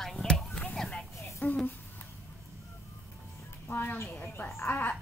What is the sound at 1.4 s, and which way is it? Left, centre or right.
Speech, left.